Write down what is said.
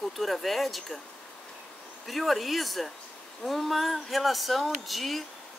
Cultura védica prioriza uma relação de